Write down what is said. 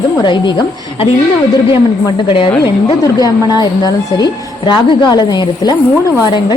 ஒரு ஐதீகம். அது இந்த துர்கை அம்மனுக்கு மட்டும் கிடையாது, எந்த துர்கை அம்மனா இருந்தாலும் சரி, ராகு கால நேரத்துல 3 வாரங்கள்.